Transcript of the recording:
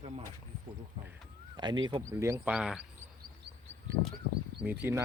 อันนี้เขาเลี้ยงปลา มีที่นั่ง